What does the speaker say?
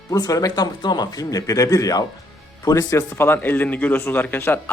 Bunu söylemekten bıktım ama filmle birebir ya. Polis yazısı falan ellerini görüyorsunuz arkadaşlar.